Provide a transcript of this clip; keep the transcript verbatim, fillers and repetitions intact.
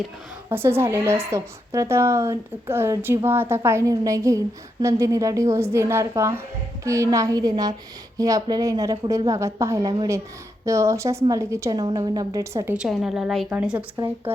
असं झालेलं असतं. तर आता जीवा आता काय निर्णय घेईल, नंदिनीला डिवोर्स देणार का की नाही देणार, हे आपल्याला येणाऱ्या पुढील भागात पाहायला मिळेल. तर अशाच मालिकेच्या नवनवीन अपडेटसाठी चॅनलला लाईक आणि सबस्क्राईब करा.